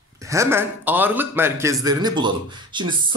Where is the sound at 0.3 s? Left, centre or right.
Centre.